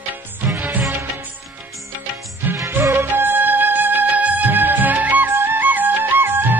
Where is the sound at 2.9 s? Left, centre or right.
Right.